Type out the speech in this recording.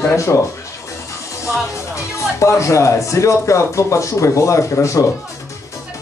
Хорошо. Спаржа, селедка, ну, под шубой была, хорошо.